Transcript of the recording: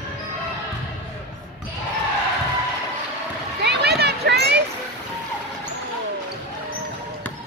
Stay with him, Trace!